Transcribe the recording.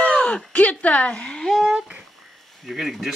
Get the heck! You're gonna